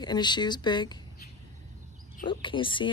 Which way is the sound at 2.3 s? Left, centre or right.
Centre.